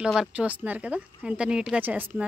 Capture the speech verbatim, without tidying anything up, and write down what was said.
Work చూస్తున్నారు కదా, ఎంత నీట్గా చేస్తున్నారు.